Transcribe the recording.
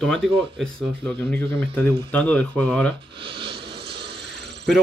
Automático, eso es lo único que me está disgustando del juego ahora. Pero